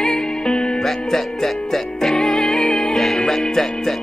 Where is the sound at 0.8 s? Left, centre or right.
Centre.